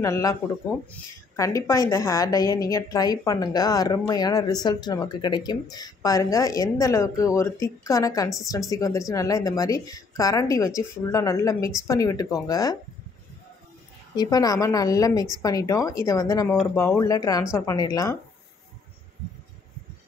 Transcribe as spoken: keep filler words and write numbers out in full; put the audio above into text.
நல்லா கொடுக்கும். கண்டிப்பாக இந்த ஹேர் டையை நீங்கள் ட்ரை பண்ணுங்கள். அருமையான ரிசல்ட் நமக்கு கிடைக்கும். பாருங்கள் எந்த அளவுக்கு ஒரு திக்கான கன்சிஸ்டன்சிக்கு வந்துருச்சு. நல்லா இந்த மாதிரி கரண்டி வச்சு ஃபுல்லாக நல்லா மிக்ஸ் பண்ணி விட்டுக்கோங்க. இப்போ நாம் நல்லா மிக்ஸ் பண்ணிட்டோம். இதை வந்து நம்ம ஒரு பவுலில் ட்ரான்ஸ்ஃபர் பண்ணிடலாம்.